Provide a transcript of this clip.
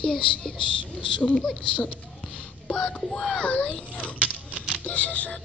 Yes, some like that. But well, I know this is a